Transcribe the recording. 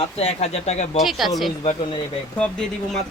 মাত্র 1000 টাকা box Luis বাটনের এই ব্যাগ সব দিয়ে দিব মাত্র।